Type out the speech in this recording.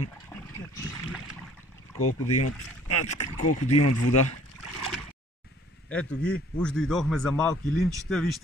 Колко да имат вода. Ето ги, уж дойдохме за малки лимчета, вижте.